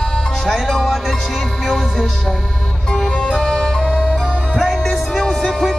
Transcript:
Shiloh the chief musician. Playing this music with